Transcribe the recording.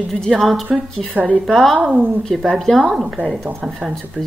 Dû dire un truc qu'il fallait pas ou qui est pas bien. Donc là, elle est en train de faire une supposition.